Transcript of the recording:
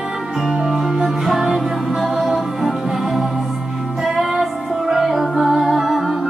The kind of love that lasts forever.